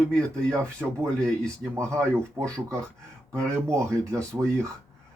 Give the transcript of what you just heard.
Розумієте, я все более изнемогаю в пошуках перемоги для своїх.